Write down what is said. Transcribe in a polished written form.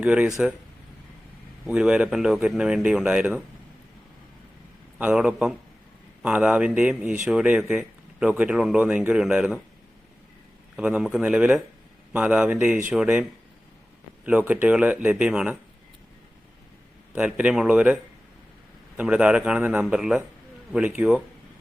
Enquiries Guruvayurappan ലോക്കറ്റിന് വേണ്ടി ഉണ്ടായിരുന്നു. അതോടൊപ്പം മാതാവിന്റെയും ഈശോയുടെയൊക്കെ ലോക്കറ്റുകളുണ്ടോ എന്ന് എൻക്വയറി ഉണ്ടായിരുന്നു. അപ്പോൾ നമുക്ക് നിലവിൽ മാതാവിന്റെയും ഈശോയുടെയും ലോക്കറ്റുകൾ ലഭ്യമാണ്. താല്പര്യമുള്ളവർ നമ്മുടെ താഴെ കാണുന്ന നമ്പറിൽ വിളിക്കുകയോ.